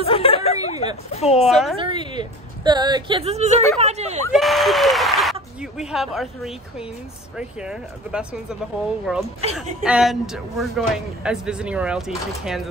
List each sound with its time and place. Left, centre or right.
0.0 s a sound: centre
1.1 s a woman's voice: left
1.4 s speech: centre
1.8 s a woman's voice: centre
4.2 s speech: centre